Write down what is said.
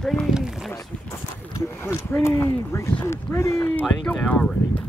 Ready, racers, ready, racers, ready. I think they are ready.